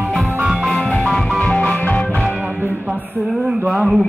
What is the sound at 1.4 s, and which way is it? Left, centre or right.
Music, left.